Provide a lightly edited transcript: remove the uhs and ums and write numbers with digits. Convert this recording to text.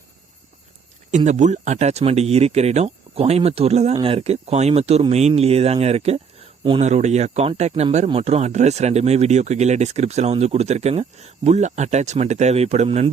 இந்த புல் அட்டாச்மெண்ட் இருக்கிற இடம் கோயம்புத்தூரில் தாங்க இருக்குது. கோயம்புத்தூர் மெயின்லேயே தாங்க இருக்குது. ஓனருடைய கான்டாக்ட் நம்பர் மற்றும் அட்ரஸ் ரெண்டுமே வீடியோக்கு கீழே டிஸ்கிரிப்ஷனில் வந்து கொடுத்துருக்கேங்க. புல் அட்டாச்மெண்ட் தேவைப்படும் நண்பர்.